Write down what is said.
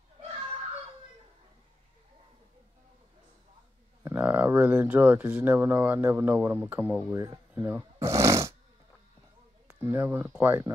And I really enjoy it because you never know, I never know what I'm going to come up with, you know. Never quite know.